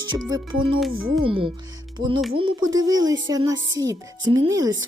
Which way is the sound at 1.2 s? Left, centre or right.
Centre.